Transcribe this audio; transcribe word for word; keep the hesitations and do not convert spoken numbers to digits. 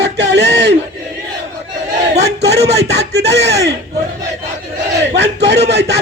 மக்களின் வன்கொடுமை தாக்குதல்களை, வன்கொடுமை.